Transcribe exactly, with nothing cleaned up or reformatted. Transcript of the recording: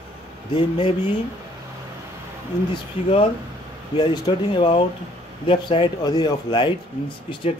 They may be in this figure we are studying about left side array of light, means straight.